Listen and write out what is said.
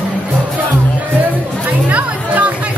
I know it's not.